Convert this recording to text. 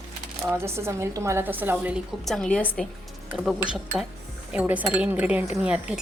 जसं जमेल तुम्हाला तसं लावलेली खूप चांगली असते. तर बघू शकता, एवढे सारे इन्ग्रेडियंट मी यात घेतले.